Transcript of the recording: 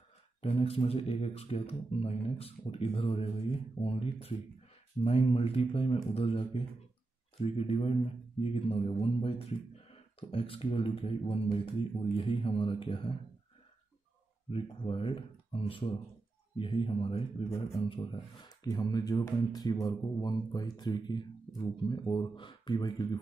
10x में से एक x गया तो 9x, और इधर हो जाएगा ये ओनली 3, 9 मल्टीप्लाई में उधर जाके 3 के डिवाइड में, ये कितना हो गया 1/3। तो x की वैल्यू क्या है 1/3, और यही हमारा क्या है रिक्वायर्ड आंसर, यही हमारा एक रिक्वायर्ड आंसर है कि हमने 0.3 बार को 1/3 के रूप में और p/q की।